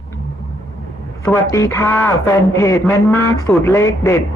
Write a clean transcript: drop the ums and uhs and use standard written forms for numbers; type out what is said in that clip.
สวัสดีค่ะ แฟนเพจแม่นมากสูตรเลขเด็ด